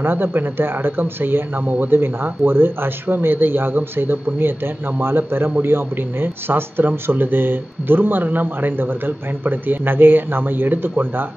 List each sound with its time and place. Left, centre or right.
0.0 s speech: right